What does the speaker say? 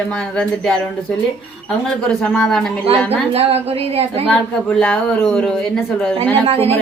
இறந்துட்டாருன்னு சொல்லி அவங்களுக்கு ஒரு சமாதானம் இல்லாம வாழ்க்கை ஃபுல்லாக ஒரு ஒரு என்ன சொல்றது.